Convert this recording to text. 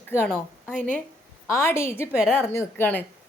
നിൽക്കുകയാണോ അതിന്? ആടി, ഇജ് പെര അറിഞ്ഞ് നിൽക്കുകയാണ്.